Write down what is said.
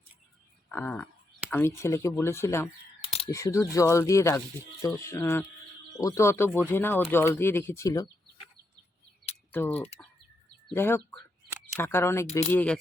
আমি ছেলেকে বলেছিলাম যে শুধু জল দিয়ে রাখবি, তো ও তো অত বোঝে না, ও জল দিয়ে রেখেছিল। তো যাই হোক, সাকার অনেক বেরিয়ে গেছে।